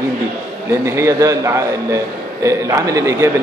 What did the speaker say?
دي، لأن هي ده العامل الإيجابي.